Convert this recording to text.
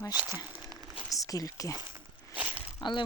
Бачите, скільки. Але